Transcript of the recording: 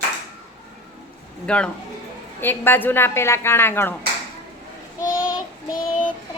ગણો, એક બાજુના પેલા કાણા ગણો. 1, 2.